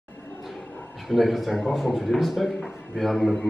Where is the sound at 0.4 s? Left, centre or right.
Centre.